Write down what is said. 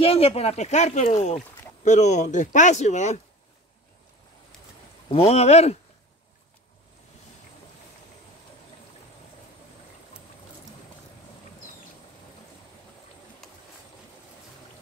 Para pescar, pero despacio, ¿verdad? Como van a ver.